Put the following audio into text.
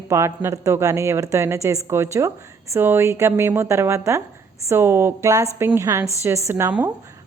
పార్ట్నర్తో కానీ ఎవరితో అయినా చేసుకోవచ్చు. సో ఇక మేము తర్వాత so clasping hands చేస్తున్నాము.